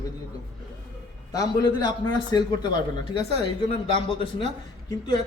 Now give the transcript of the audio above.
দাম বলে দিলে আপনারা সেল করতে পারবেন না, ঠিক আছে? এই জন্য আমি দাম বলতেছি না, কিন্তু।